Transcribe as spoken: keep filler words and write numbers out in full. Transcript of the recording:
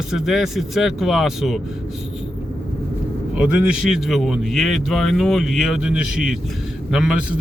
Мерседесі С класу один і шість двигун, є два нуль, є один і шість. На Мерседесі.